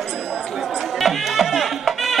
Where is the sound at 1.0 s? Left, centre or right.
Centre.